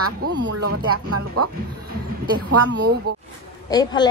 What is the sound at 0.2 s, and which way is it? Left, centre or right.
A woman's voice, right.